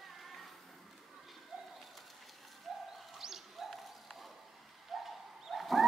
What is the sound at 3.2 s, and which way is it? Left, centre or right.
Bird, centre.